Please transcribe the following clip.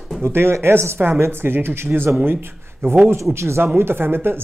Eu tenho essas ferramentas que a gente utiliza muito. Eu vou utilizar muito a ferramenta.